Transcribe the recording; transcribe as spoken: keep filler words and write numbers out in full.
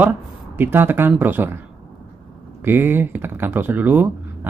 Kita tekan browser. Oke, kita tekan browser dulu.